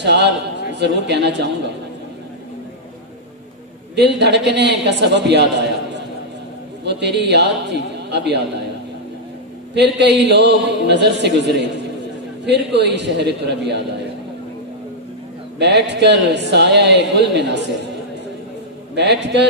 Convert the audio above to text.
अशार ज़रूर कहना चाहूँगा। दिल धड़कने का सबब याद आया, वो तेरी याद थी अब याद आया। फिर कई लोग नजर से गुजरे, फिर कोई शहर तुरब याद आया। बैठकर साया गुल में नासिर, बैठकर।